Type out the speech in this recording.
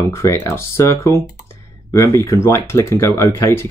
And create our circle. Remember, you can right click and go OK to